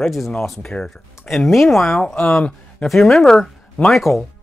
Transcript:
Reggie's an awesome character. And meanwhile, now if you remember, Michael